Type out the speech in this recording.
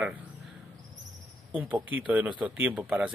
Un poquito de nuestro tiempo para hacer.